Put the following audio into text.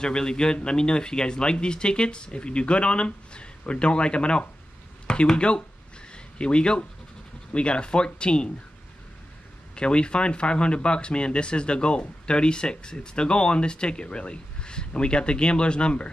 Are really good. Let me know if you guys like these tickets, if you do good on them, or don't like them at all. Here we go. Here we go. We got a 14. Can we find 500 bucks, man? This is the goal. 36. It's the goal on this ticket, really. And we got the gambler's number.